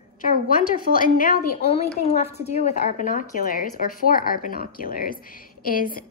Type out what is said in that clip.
Which are wonderful. And now the only thing left to do with our binoculars, or for our binoculars, is